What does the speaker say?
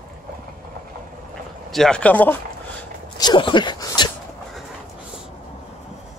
Giacomo? Giacomo.